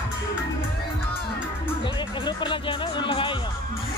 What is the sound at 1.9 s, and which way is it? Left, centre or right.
Speech, centre.